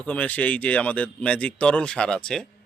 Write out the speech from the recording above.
রকমের সেই যে আমাদের ম্যাজিক তরল সার আছে।